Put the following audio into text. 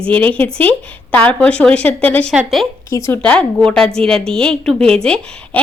ভিজিয়ে রেখেছি। তারপর সরিষার তেলের সাথে কিছুটা গোটা জিরা দিয়ে একটু ভেজে।